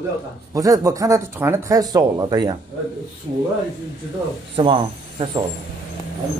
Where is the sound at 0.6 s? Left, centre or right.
Centre.